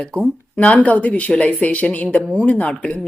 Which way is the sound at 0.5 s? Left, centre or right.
Left.